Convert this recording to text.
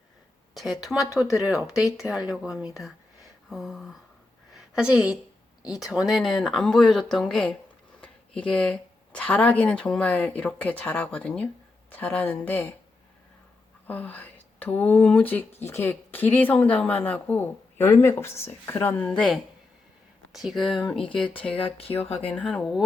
제 토마토들을 업데이트 하려고 합니다. 사실 이 전에는 안 보여줬던 게 이게 자라기는 정말 이렇게 자라거든요. 자라는데 도무지 이게 길이 성장만 하고 열매가 없었어요. 그런데 지금 이게 제가 기억하기에는 한 5월